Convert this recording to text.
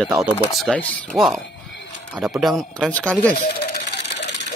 Senjata Autobots guys. Wow, ada pedang keren sekali guys.